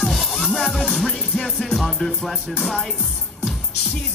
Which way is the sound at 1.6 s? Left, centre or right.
Centre.